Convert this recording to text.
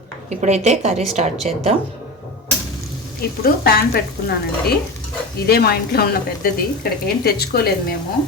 ఇప్పుడైతే curry start చేద్దాం. ఇప్పుడు ప్యాన్ పెట్టుకున్నానండి. ఇదే మా ఇంట్లో ఉన్న పెద్దది, ఇక్కడికి ఏం తెచ్చుకోలేదు మేము.